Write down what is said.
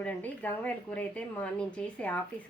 చూడండి, గంగవాయల కూర అయితే నేను చేసే ఆఫీస్.